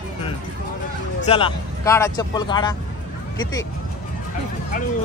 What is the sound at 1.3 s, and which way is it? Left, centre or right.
A man's voice, centre.